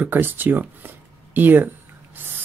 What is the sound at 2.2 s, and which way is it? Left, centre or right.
Gasp, right.